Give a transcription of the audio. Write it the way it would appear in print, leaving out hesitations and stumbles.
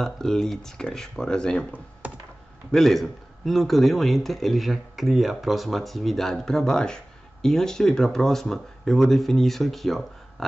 Analíticas, por exemplo. Beleza. No que eu dei um Enter, ele já cria a próxima atividade para baixo. E antes de eu ir para a próxima, eu vou definir isso aqui, ó.